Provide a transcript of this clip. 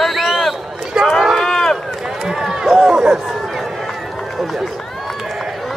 Turn him! Turn him! Oh, yes. Oh, yes.